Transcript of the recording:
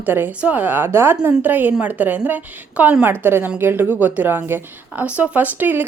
So ಅದಾದ ನಂತರ ಏನು ಮಾಡ್ತಾರೆ ಅಂದರೆ ಕಾಲ್ ಮಾಡ್ತಾರೆ, ನಮಗೆಲ್ರಿಗೂ ಗೊತ್ತಿರೋ ಹಾಗೆ. ಸೊ ಫಸ್ಟ್ ಇಲ್ಲಿ.